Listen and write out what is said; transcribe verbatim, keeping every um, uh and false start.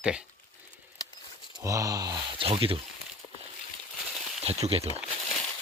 네. 와, 저기도 저쪽에도.